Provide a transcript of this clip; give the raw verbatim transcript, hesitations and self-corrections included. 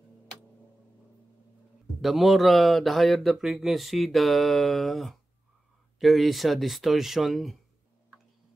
The more, uh, the higher the frequency, the there is a distortion.